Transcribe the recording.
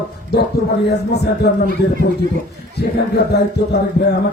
Duttabari asthma centre নামে যেটা পরিচিত, সেখানকার দায়িত্ব তারেক ভাই আমাকে।